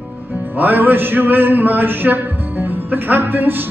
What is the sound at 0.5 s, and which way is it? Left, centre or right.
Music, right.